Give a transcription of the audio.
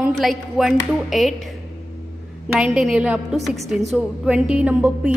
Like 1 to 8, 9, 10, 11 up to 16. So 20 number.